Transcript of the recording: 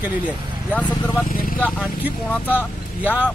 केलेली आहे. या संदर्भात नेमका आणखी कोणाचा या